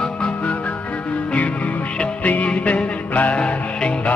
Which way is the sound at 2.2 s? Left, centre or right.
Left.